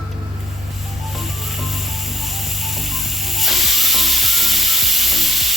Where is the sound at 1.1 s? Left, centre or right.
Centre.